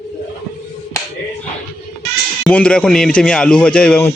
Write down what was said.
বন্ধুরা এখন নিয়ে নিচ্ছি আমি আলু ভাজা এবং।